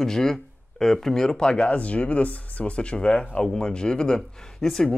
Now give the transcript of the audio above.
De primeiro pagar as dívidas, se você tiver alguma dívida, e segundo,